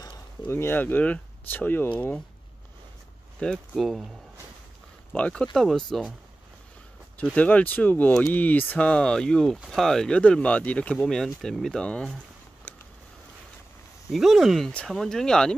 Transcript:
응애약을 쳐요. 됐고, 많이 컸다 벌써. 저 대가리 치우고 2, 4, 6, 8, 8마디 이렇게 보면 됩니다. 이거는 참원중이 아닙니다.